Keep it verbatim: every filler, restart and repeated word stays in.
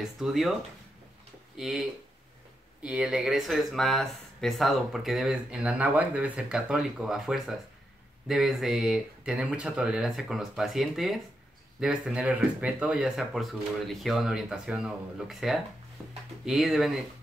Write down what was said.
Estudio y, y el egreso es más pesado porque debes, en la Anáhuac debes ser católico a fuerzas. Debes de tener mucha tolerancia con los pacientes, debes tener el respeto, ya sea por su religión, orientación o lo que sea. Y deben